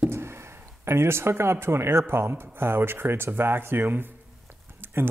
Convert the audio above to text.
And you just hook them up to an air pump, which creates a vacuum in the